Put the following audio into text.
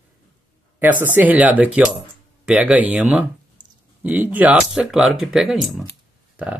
Essa serrilhada aqui, ó, pega imã. E de aço, é claro que pega imã, tá?